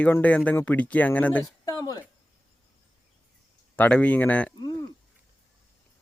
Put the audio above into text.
കൊണ്ട് എന്തെങ്കിലും പിടിക്കുക, അങ്ങനെ എന്തെങ്കിലും ഇഷ്ടം പോലെ. തടവി ഇങ്ങനെ.